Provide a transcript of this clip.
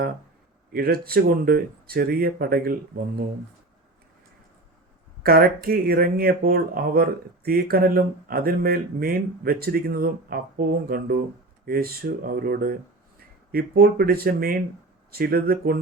ഇഴച്ചുകൊണ്ട് ചെറിയ പടകിൽ വന്നു. കരയ്ക്ക് ഇറങ്ങിയപ്പോൾ അവർ തീക്കനലും അതിന്മേൽ മീൻ വച്ചിരിക്കുന്നതും അപ്പവും കണ്ടു. യേശു അവരോട്, ഇപ്പോൾ പിടിച്ച മീൻ ചിലത്.